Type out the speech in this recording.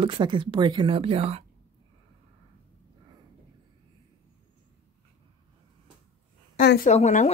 Looks like it's breaking up, y'all. And so when I went